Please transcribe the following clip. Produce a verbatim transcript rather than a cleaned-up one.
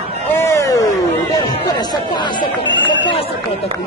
Oh, sopa, sopa, sopa, sopa, sopa.